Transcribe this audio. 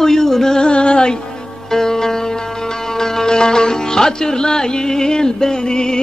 Ay. Hatırlayın beni.